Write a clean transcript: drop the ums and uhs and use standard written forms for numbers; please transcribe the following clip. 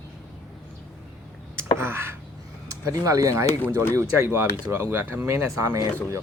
အာဖတိမလေးကငါးရေကွန်ကြော်လေးကိုကြိုက်သွားပြီဆိုတော့အခုကထမင်းနဲ့စားမယ်ဆိုပြီးတော့။